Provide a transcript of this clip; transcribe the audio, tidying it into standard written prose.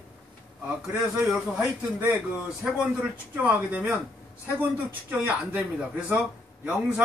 그래서 이렇게 화이트인데 그 색온도를 측정하게 되면 색온도 측정이 안 됩니다. 그래서 영상.